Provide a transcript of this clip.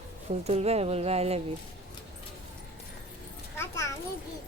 ফুল তুলবে আর বলবে I love you.